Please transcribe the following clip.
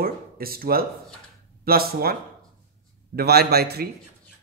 Is 12 plus 1, divide by 3.